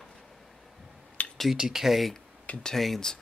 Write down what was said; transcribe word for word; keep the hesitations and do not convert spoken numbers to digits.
G T K contains.